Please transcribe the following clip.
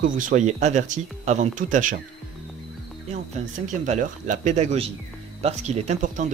Que vous soyez averti avant tout achat. Et enfin, cinquième valeur, la pédagogie. Parce qu'il est important de